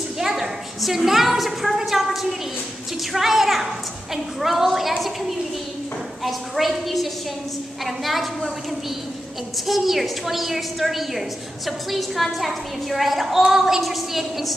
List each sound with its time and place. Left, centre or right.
0.2 s a woman's voice: centre
6.2 s a woman's voice: centre
9.7 s a woman's voice: centre